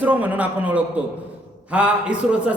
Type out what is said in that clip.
म्हणून आपण ओळखतो. हा इस्रोचा.